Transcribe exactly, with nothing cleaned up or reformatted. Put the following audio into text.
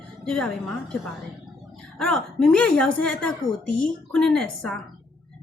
ပြပြပေးမှာဖြစ်ပါတယ်အဲ့တော့မိမိရဲ့ရောက်ဆဲအသက်ကိုတီးခုနှစ်နဲ့စား။